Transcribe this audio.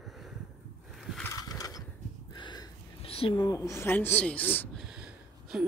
See more fences.